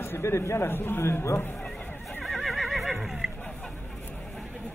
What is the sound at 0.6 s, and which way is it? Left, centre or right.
Speech, left.